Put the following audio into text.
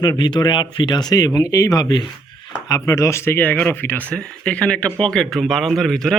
আপনার ভিতরে 8 ফিট আছে এবং এইভাবে আপনার 10 থেকে 11 ফিট আছে। এখানে একটা পকেট রুম বারান্দার ভিতরে।